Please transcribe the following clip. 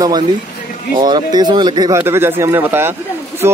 बांधी और अब तेज होने लग गई बात है जैसे हमने बताया। सो।